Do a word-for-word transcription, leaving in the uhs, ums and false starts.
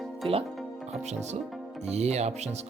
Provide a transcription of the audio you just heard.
ఇలా ఆప్షన్స్, ఏ ఆప్షన్స్.